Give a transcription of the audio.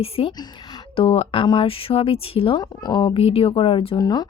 তো আমার সবই ছিল ভিডিও করার জন্য।